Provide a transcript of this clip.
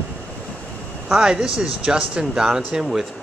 Hi, this is Justin Donaton with